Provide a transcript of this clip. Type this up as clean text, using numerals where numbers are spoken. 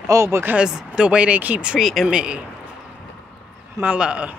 Oh, because the way they keep treating me. My love.